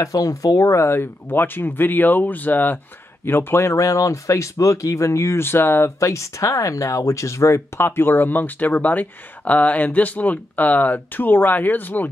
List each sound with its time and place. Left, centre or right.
0.0 s speech: left
0.9 s speech: left
5.9 s speech: left